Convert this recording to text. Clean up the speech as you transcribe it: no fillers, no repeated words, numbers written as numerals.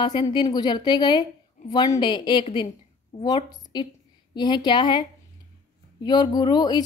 दिन गुजरते गए। वन डे, एक दिन। What's it, यह क्या है? Your guru is.